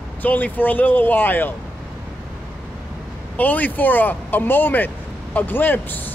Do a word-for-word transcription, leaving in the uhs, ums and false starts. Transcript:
It's only for a little while. Only for a, a moment, a glimpse.